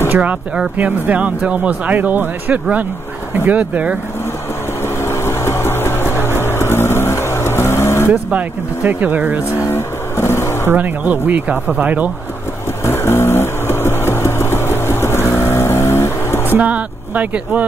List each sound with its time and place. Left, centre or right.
0.1 s speech: centre
4.8 s a sound: left
8.1 s speech: right
9.4 s vehicle: left
10.7 s speech: right
12.8 s vehicle: left
16.5 s speech: right